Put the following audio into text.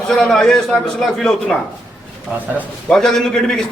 IAS officer లాగా feel అవుతున్నా. వాళ్ళ చేత ఎందుకు గడ్డి?